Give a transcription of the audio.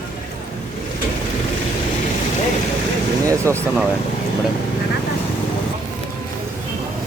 తినేసి వస్తున్నావు మేడం.